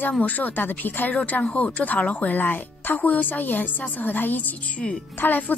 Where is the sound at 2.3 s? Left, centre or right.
Left.